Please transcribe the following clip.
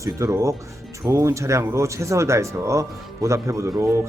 수 있도록 좋은 차량으로 최선을 다해서 보답해 보도록.